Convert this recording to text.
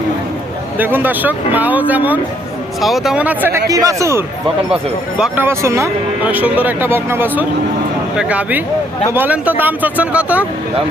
দেখুন দর্শক, মাও যেমন ছাও তেমন। আছে এটা কি বাছুর? বকন বাছুর। বকনা বাছুর না? অনেক সুন্দর একটা বকনা বাছুর, একটা গাবি। তো বলেন তো দাম চাচ্ছেন কত? দাম।